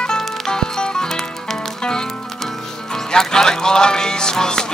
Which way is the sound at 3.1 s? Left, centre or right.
Centre.